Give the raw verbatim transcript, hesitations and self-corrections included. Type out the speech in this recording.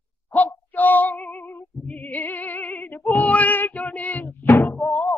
걱정이 물전이 수고.